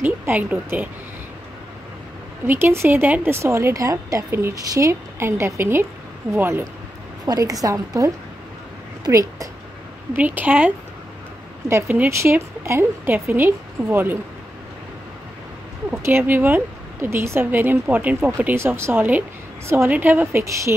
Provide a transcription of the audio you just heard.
Packed होते हैं। We can say that the solid have definite shape and definite volume. For example, brick. Brick has definite shape and definite volume. Okay everyone, so these are very important properties of solid. Solid have a fixed shape.